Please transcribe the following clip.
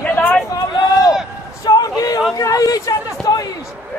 Nie daj, Paulo! Ściągnij ją, Grajić, ale stoisz!